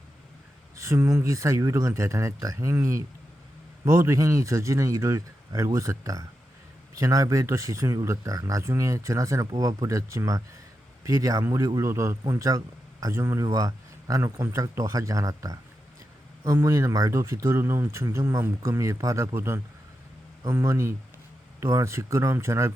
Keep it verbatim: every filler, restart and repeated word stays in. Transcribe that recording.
신문기사의 위력은 대단했다. 형이 모두 형이 저지른 일을 알고 있었다. 전화벨도 시시히 울렸다. 나중에 전화선을 뽑아버렸지만 벨이 아무리 울려도 꼼짝 아주머니와 나는 꼼짝도 하지 않았다. 어머니는 말도 없이 드러누운 천정만 물끄러미 바라보던 어머니 또한 시끄러운 전화.